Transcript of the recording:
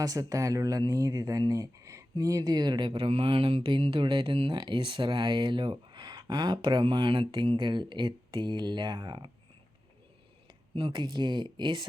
വിശ്വാസത്താലുള്ള നീതി തന്നെ. നീതിയുടെ പ്രമാണം പിന്തുടരുന്ന ഇസ്രായേലോ ആ പ്രമാണത്തിങ്കൽ എത്തിയില്ല. നോക്കിക്കേ.